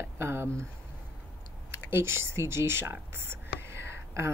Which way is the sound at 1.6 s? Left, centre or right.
Right.